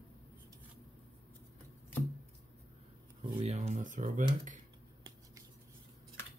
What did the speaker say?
Julio on the throwback.